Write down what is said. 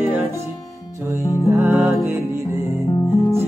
আছি, চইলা গেলি রে।